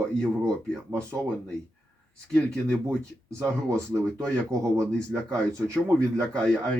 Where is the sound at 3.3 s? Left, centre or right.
Right.